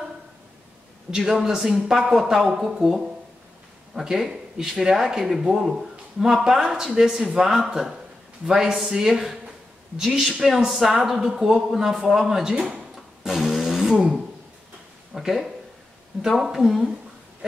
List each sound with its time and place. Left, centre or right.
1.1 s speech: centre
12.5 s speech: centre
13.2 s a sound: centre
13.9 s speech: centre
15.1 s speech: centre